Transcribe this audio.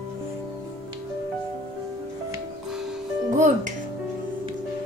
Good.